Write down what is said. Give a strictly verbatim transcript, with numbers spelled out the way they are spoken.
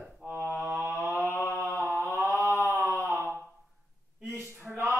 Ah, ich.